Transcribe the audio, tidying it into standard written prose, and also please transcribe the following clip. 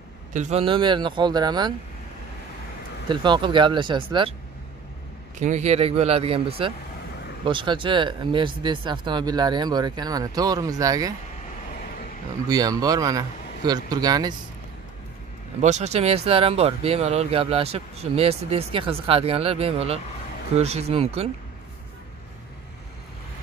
Telefon nomerini qoldiraman. Telefon qilib gaplashasizlar. Kimga kerak bo'ladigan bo'lsa, boshqacha Mercedes avtomobillari ham bor ekan. Mana to'g'rimizdagi bu ham bor, mana ko'rib turganingiz. Boshqacha Mercedeslar ham bor. Bemalol gaplashib, shu Mercedesga qiziqadiganlar bemalol ko'rishingiz mumkin.